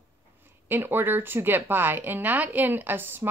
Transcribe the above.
in order to get by, and not in a